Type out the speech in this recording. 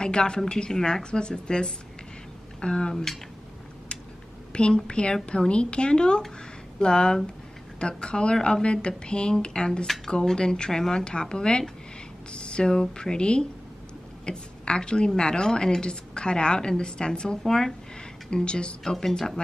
I got from TJ Maxx was this pink pear pony candle. Love the color of it, the pink and this golden trim on top of it. It's so pretty. It's actually metal and it just cut out in the stencil form and just opens up.